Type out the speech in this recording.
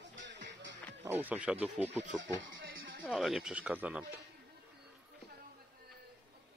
A u sąsiadów łupu cupu, ale nie przeszkadza nam to.